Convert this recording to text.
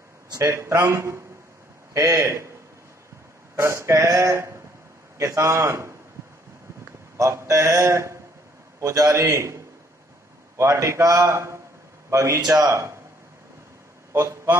क्षेत्रम खेत, कृषकः किसान, भक्तः पुजारी, वाटिका बगीचा, पुष्पम।